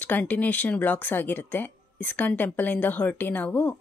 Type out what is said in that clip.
Continuation vlogs ಆಗಿರುತ್ತೆ. ISKCON ಟೆಂಪಲಿಂದ ಹೊರಟಿ ನಾವು.